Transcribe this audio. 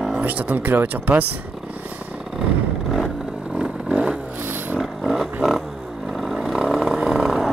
On va juste attendre que la voiture passe.